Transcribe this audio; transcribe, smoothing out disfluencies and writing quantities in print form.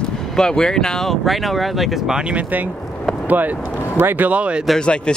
But right now we're at like this monument thing, but right below it there's like this